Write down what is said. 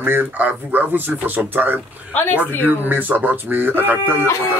I mean, I haven't seen for some time. Honestly, what did you miss about me? I can tell you what I